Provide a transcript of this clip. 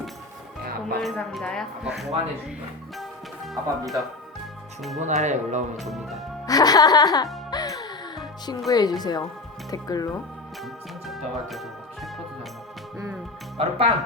야, 아빠, 보물상자야? 아빠 보관해 줄 거야. 아빠 믿어. 중고나라에 올라오면 줍니다. 신고해 주세요. 댓글로. 산책 나갈 때도 막 셰퍼드 닮았고. 응. 마루빵!